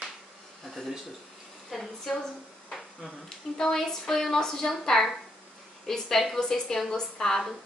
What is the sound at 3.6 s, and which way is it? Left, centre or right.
A woman's voice, centre.